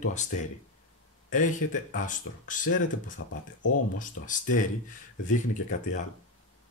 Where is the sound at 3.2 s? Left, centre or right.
Left.